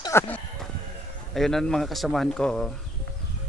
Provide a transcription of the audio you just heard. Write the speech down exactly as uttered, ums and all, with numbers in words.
Ayun ang mga kasamahan ko. Oh.